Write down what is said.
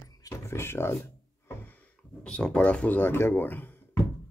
Está fechado. Só parafusar aqui agora.